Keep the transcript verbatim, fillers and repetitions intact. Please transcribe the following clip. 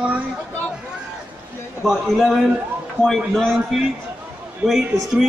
About eleven point nine feet. Weight is three.